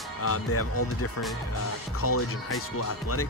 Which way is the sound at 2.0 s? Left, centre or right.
Left.